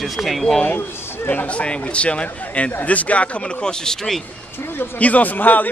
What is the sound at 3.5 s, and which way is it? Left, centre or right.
Speech, centre.